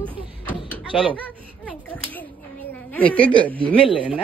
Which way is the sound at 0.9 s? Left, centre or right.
Centre.